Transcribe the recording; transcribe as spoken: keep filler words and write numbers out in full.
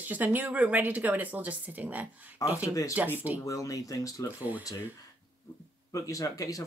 It's just a new room ready to go and it's all just sitting there. After this, dusty. People will need things to look forward to. Book yourself, get yourself.